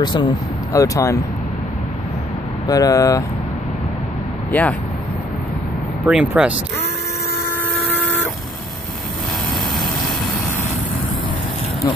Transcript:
For some other time. But yeah, pretty impressed.